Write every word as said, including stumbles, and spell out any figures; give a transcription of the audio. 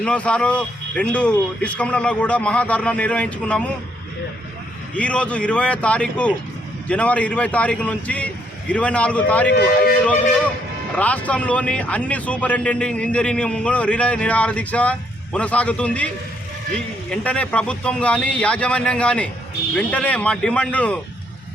ఎన్నోసార్లు రెండు డిస్కంలలో కూడా మహాధర్నా నిర్వహించుకున్నాము. ఈరోజు ఇరవై తారీఖు, జనవరి ఇరవై తారీఖు నుంచి ఇరవై నాలుగు తారీఖు ఐదు రోజులు రాష్ట్రంలోని అన్ని సూపరింటెండింగ్ ఇంజనీరింగ్ కూడా రిలే నిరాహార దీక్ష కొనసాగుతుంది. ఈ వెంటనే ప్రభుత్వం కానీ యాజమాన్యం కానీ వెంటనే మా డిమాండ్ను.